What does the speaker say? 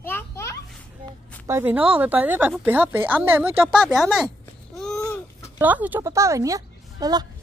Pais pem no, pais pem hab pem, ab me muab tso paj pem ab me. Los tso paj paj pem niam. Los los.